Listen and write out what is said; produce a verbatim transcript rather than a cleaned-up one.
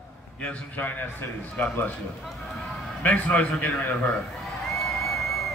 You have some giant ass titties. God bless you. Make some noise for getting rid of her.